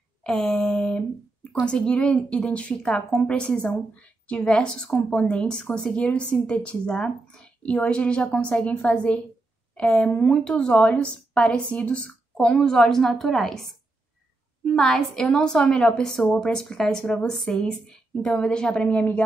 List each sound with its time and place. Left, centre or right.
0.2 s a woman's voice: centre
14.8 s a woman's voice: centre